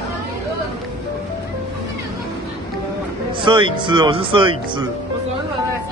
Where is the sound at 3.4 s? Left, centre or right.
Right.